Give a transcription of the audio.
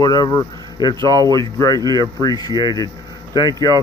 Whatever. It's always greatly appreciated. Thank y'all.